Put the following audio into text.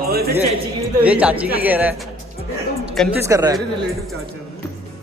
ये चाची की कह रहा है, कंफ्यूज कर रहा है।